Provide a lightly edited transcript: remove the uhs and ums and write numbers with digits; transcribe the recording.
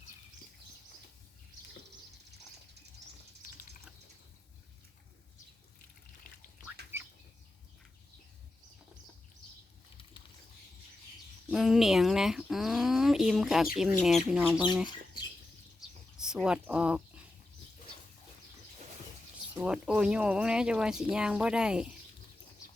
เมืองเหนียงนะ อิ่มคักอิ่มแน่พี่น้องเบิ่งแน่ สวดออก สวดโอโยเบิ่งแน่จะว่าสิย่างบ่ได้